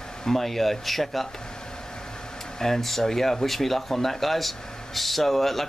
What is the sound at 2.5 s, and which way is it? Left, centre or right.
Speech, centre.